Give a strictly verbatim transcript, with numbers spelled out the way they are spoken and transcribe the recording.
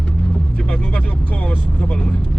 Gdzie no uważaj, koło masz zawalone.